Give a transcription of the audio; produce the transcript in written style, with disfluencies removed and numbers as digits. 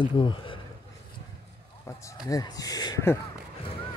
Patinete.